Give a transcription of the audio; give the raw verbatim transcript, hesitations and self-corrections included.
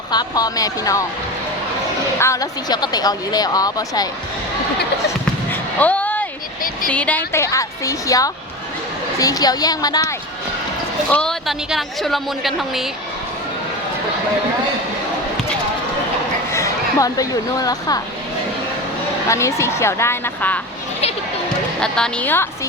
ครับพ่อแม่พี่น้อง อ้าวแล้วสีเขียวก็เตะออกอีกแล้วอ๋อบ่ใช่ โอ้ย สีแดงเตะอะสีเขียว สีเขียวแย่งมาได้ โอ้ยตอนนี้กำลังชุลมุนกันตรงนี้ บอลไปอยู่นู่นแล้วค่ะ ตอนนี้สีเขียวได้นะคะ แต่ตอนนี้ก็สี